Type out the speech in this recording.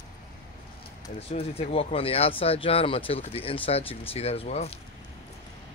And as soon as you take a walk around the outside, John, I'm going to take a look at the inside so you can see that as well.